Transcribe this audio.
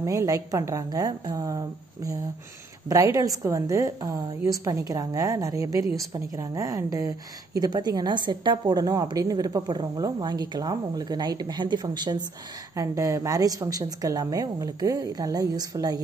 Like பண்ணுறாங்க. ப்ரைடல்ஸ்க்கு வந்து use பண்ணிக்கிறாங்க, நிறைய பேர் யூஸ் பண்ணிக்கிறாங்க. அண்டு இது பார்த்திங்கன்னா செட்டாக போடணும் அப்படின்னு விருப்பப்படுறவங்களும் வாங்கிக்கலாம். உங்களுக்கு night mehndi functions and marriage ஃபங்க்ஷன்ஸ்க்கு எல்லாமே உங்களுக்கு நல்லா யூஸ்ஃபுல்லாக.